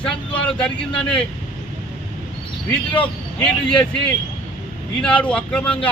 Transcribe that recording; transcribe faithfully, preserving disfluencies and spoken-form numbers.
ప్రశాంత్ ద్వారా జరిగిందని రీతిలో క్రియేట్ చేసి ఈనాడు అక్రమంగా.